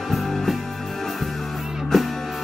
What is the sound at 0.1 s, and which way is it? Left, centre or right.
Music, centre.